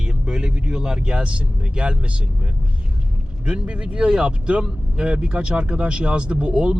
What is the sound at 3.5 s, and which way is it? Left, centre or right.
Speech, right.